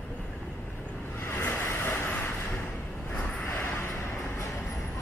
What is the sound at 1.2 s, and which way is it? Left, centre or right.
Vehicle, left.